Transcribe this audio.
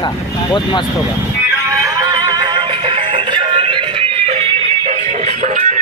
बहुत मस्त होगा।